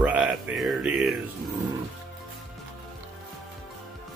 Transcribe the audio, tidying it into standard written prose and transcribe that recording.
Right, there it is.